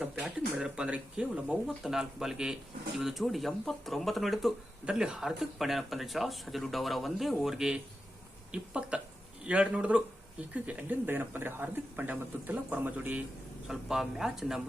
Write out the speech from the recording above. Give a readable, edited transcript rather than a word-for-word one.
Batting ಮಾಡಿದ್ರಪ್ಪ ಅಂದ್ರೆ ಕೇವಲ 34 ಬಾಲ್ಗೆ ಈ ಒಂದು ಜೋಡಿ 89 ನೋಡಿತ್ತು. ಅದರಲ್ಲಿ ಹಾರ್ದಿಕ್ ಪಾಂಡ್ಯ ಏನಪ್ಪ ಅಂದ್ರೆ ಜಾಶ್ ಹಜಲ್ವುಡ್ ಅವರ ಒಂದೇ ಓವರ್ಗೆ 22 ನೋಡಿದ್ರು. ಹೀಗಾಗಿ ಅಲ್ಲಿಂದ ಏನಪ್ಪ ಅಂದ್ರೆ ಹಾರ್ದಿಕ್ ಪಾಂಡ್ಯ ಮತ್ತು ತಿಲಕ್ ವರ್ಮ ಜೋಡಿ ಸ್ವಲ್ಪ ಮ್ಯಾಚ್.